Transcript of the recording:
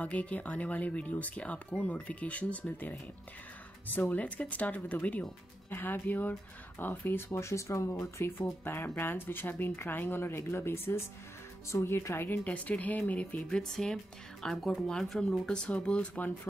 आगे के आने वाले videos के आपको notifications मिलते रहें। So let's get started with the video. I have here face washes from about 3-4 brands which have been trying on a regular basis. So ये tried and tested है, मेरे favorites हैं। I've got one from Lotus Herbals, one from